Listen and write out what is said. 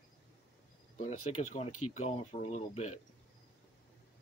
But I think it's going to keep going for a little bit.